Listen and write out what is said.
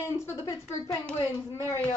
For the Pittsburgh Penguins, Mario.